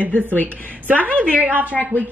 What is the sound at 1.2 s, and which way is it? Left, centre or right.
Speech, right.